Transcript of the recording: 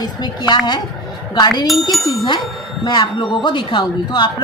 इसमें क्या है, गार्डनिंग की चीज़ है, मैं आप लोगों को दिखाऊंगी। तो आप